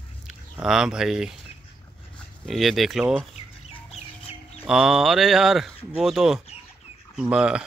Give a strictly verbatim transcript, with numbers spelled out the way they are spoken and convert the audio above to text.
हाँ भाई, ये देख लो। आ, अरे यार वो तो।